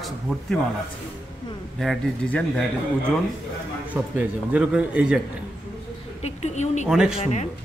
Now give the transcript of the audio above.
ভর্তি মাল আছে, variety design, variety ওজন সব পেয়ে যাবেন। যেরকম এই যে একটা একটু ইউনিক, অনেক সুন্দর।